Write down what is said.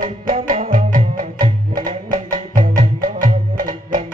దుర్గమ్మ, మా చిక్కులన్నీ తీర్చవమ్మా దుర్గమ్మ.